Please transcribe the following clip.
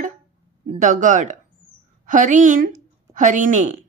दगड, हरिण हरिणे.